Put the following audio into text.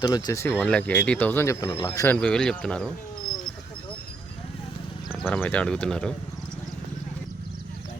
వచ్చేసి 1,80,000 చెప్తున్నారు, 1,80,000 చెప్తున్నారు. వ్యాపారం అయితే అడుగుతున్నారు.